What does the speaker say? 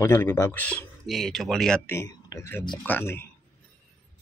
Pokoknya lebih bagus. Nih coba lihat nih, udah saya buka nih.